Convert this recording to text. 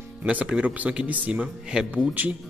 Nessa primeira opção aqui de cima, Reboot.